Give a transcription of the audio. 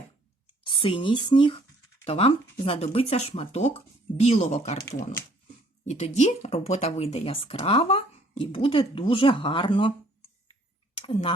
Синій сніг, то вам знадобиться шматок білого картону. І тоді робота вийде яскрава і буде дуже гарно на